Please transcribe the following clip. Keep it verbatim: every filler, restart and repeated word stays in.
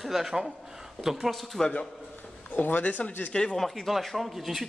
De la chambre. Donc pour l'instant tout va bien. On va descendre le petit escalier, vous remarquez que dans la chambre, qui est une suite.